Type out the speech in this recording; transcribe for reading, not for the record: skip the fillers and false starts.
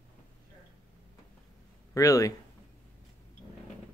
Sure. Really?